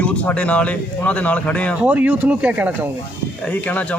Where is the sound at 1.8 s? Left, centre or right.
Centre.